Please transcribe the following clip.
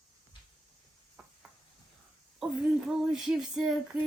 О, він получився який.